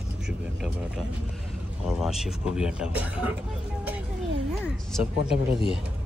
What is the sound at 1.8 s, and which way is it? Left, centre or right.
Speech, centre.